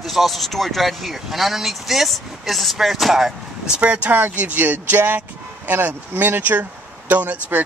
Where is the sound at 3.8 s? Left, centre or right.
Right.